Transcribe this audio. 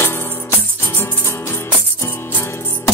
(no speech)